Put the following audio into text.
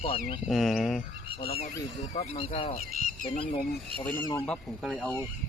ก่อนไง อืม พอเรามาบีบดูปั๊บมันก็เป็นน้ำนมพอเป็นน้ำนมปั๊บผมก็เลยเอา